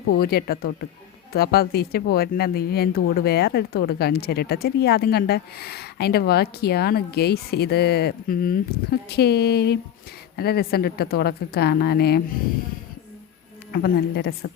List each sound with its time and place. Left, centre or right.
0.2 s speech: left
13.7 s speech: left